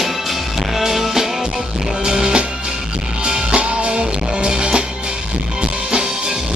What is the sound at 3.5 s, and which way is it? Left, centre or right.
Music, right.